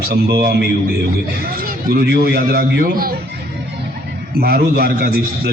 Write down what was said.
સંભવામી યુગે યુગે. ગુરુજીઓ, યાદ રાખજો, મારું દ્વારકાધીશ.